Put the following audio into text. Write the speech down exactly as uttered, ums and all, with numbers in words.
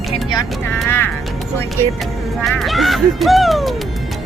แคนยอนจ้าเคยเห็นจะคือว่า